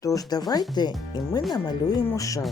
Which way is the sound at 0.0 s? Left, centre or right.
Centre.